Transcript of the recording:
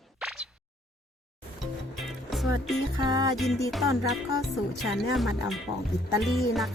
สวัสดีค่ะ ยินดีต้อนรับเข้าสู่channel มาดามปองอิตาลีนะ